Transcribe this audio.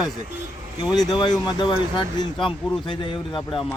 છે કે ઓલી દવાઈઓમાં દવાઈ છાંટી દઈને કામ પૂરું થઈ જાય, એવી રીતે આપણે આમાં.